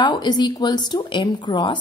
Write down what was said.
Tau is equals to m cross.